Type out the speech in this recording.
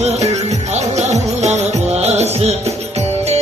Allah Allah duası.